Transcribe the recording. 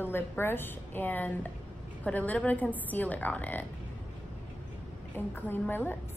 Lip brush and put a little bit of concealer on it and clean my lips.